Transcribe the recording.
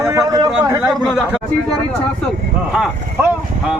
नाही गुन्हा दाखल. जर इच्छा असेल. हा. हो. हा.